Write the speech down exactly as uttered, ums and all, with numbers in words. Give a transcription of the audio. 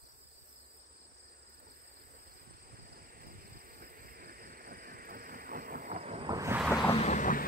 (no speech)